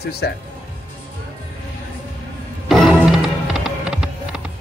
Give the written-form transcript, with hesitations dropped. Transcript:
Suzette.